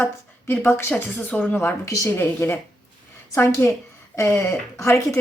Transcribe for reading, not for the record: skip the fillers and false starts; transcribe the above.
Bir bakış açısı sorunu var bu kişiyle ilgili. Sanki hareket